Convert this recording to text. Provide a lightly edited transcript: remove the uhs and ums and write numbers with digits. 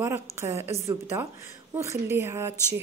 ورق الزبدة ونخليها تشيح.